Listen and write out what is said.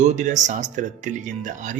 ஜோதிட சாஸ்திரத்தில் இந்த